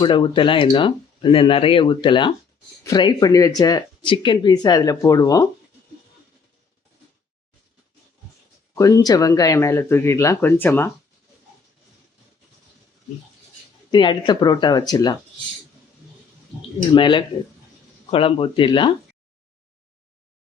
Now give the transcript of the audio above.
கூட ஊற்றலாம், இன்னும் கொஞ்சம் நிறைய ஊற்றலாம். ஃப்ரை பண்ணி வச்ச சிக்கன் பீஸை அதில் போடுவோம். கொஞ்சம் வெங்காயம் மேலே தூக்கிடலாம் கொஞ்சமாக. இனி அடுத்த புரோட்டா வச்சிடலாம். இது மேலே குழம்பு ஊற்றிடலாம்.